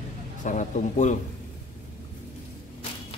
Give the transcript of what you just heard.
Sangat tumpul.